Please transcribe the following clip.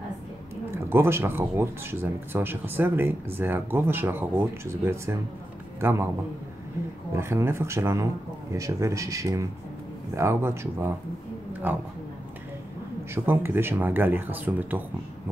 הגובה של החרוט, שזה המקצוע שחסר לי, זה הגובה של החרוט, שזה בעצם גם 4. ולכן הנפח שלנו יהיה שווה ל-64, תשובה 4. שוב פעם, כדי שמעגל יהיה חסום בתוך